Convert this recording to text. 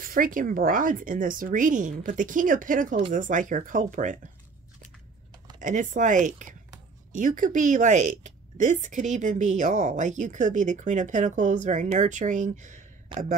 Freaking broads in this reading, but the King of Pentacles is like your culprit. And it's like, you could be like, this could even be y'all. Like, you could be the Queen of Pentacles, very nurturing,